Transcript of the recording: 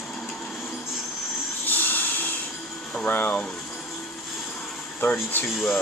Around 32